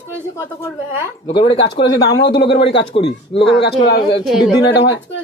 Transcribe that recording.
করেছে কত করবে? হ্যাঁ, লোকের বাড়ি কাজ করেছে তো আমরাও তো লোকের বাড়ি কাজ করি। লোকের বাড়ি কাজ করে আর ছুটির দিন এটা হয়। কাজ করে।